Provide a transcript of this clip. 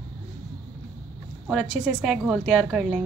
और अच्छे से इसका एक घोल तैयार कर लेंगे।